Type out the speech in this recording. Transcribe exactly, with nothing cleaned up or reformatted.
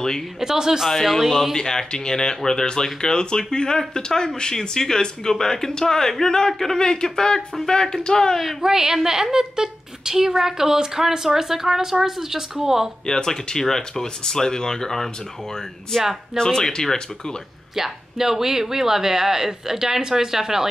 It's also silly. I love the acting in it where there's like a guy that's like, we hacked the time machine so you guys can go back in time. You're not gonna make it back from back in time. Right, and the and the, the T-Rex, well, it's Carnosaurus. The Carnosaurus is just cool. Yeah, it's like a T-Rex, but with slightly longer arms and horns. Yeah. No, we, so it's like a T-Rex, but cooler. Yeah. No, we, we love it. Uh, it's, a dinosaur is definitely